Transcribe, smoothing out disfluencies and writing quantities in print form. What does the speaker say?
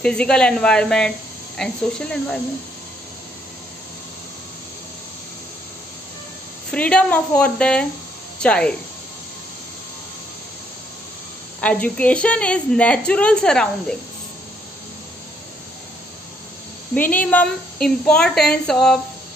Physical environment and social environment. Freedom for the child. Education is natural surroundings. Minimum importance of